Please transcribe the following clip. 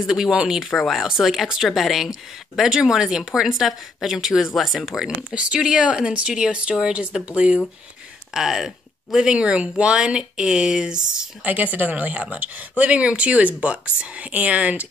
That we won't need for a while. So like extra bedding. Bedroom 1 is the important stuff. Bedroom 2 is less important. The studio and then studio storage is the blue. Living room 1 is, I guess it doesn't really have much. Living room 2 is books. And